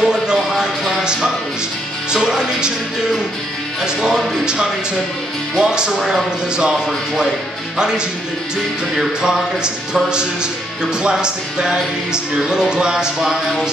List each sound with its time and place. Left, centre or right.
0.0 s a sound: centre
2.1 s speech: centre
5.9 s a man's voice: centre
8.9 s speech: centre